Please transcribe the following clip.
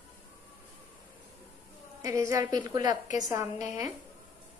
Result बिल्कुल आपके सामने है।